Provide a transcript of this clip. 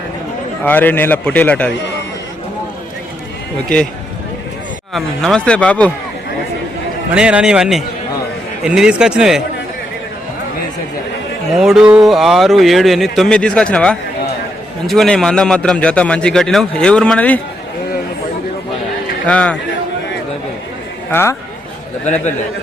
6-7 నెలల పొట్టేలట అది. ఓకే, నమస్తే బాబు. మనే నాని ఇవన్నీ ఎన్ని తీసుకొచ్చినవే? 3, 6, 7, 8, 9 తీసుకొచ్చినావా? మంచిగా ఉన్నాయి మందం మాత్రం, జత మంచిగా కట్టినావు. ఏ ఊరు మనది? ఆ? ఆ?